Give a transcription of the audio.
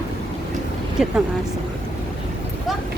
Cute ng aso.